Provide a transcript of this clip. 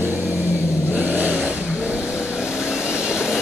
(no speech)